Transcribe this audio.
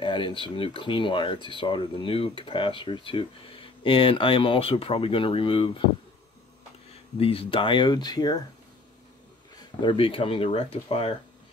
Add in some new clean wire to solder the new capacitor to. And I am also probably going to remove these diodes here. They're becoming the rectifier.